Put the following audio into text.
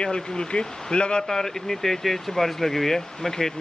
हल्की फुल्की, लगातार इतनी तेज तेज से बारिश लगी हुई है। मैं खेत।